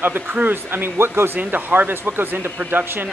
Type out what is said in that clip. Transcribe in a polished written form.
Of the crus, I mean, what goes into harvest, what goes into production?